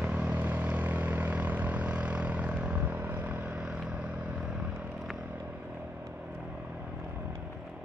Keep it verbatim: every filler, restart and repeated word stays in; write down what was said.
(no speech)